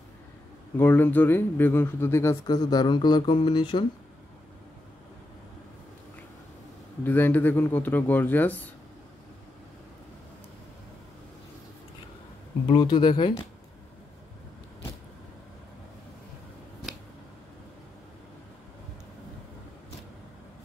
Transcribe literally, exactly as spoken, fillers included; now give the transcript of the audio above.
Golden জরি বেগুন সুতো দিয়ে কাজ করা আছে, দারুণ কালার কম্বিনেশন। ডিজাইনটা দেখুন কতটা গর্জিয়াস। ব্লুতে দেখাই।